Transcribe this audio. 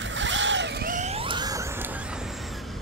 (no speech)